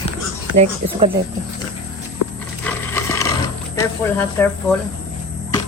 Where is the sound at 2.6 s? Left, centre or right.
Centre.